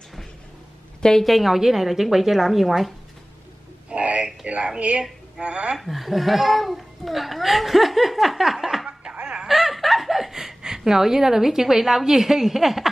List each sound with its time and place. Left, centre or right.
1.2 s a child's voice: centre
3.9 s a sound: right
4.5 s a woman's voice: right
5.8 s a child's voice: centre
9.1 s a sound: right
9.5 s snicker: centre